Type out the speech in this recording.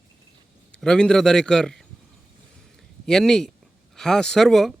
रवींद्र दरेकर यांनी हा सर्व.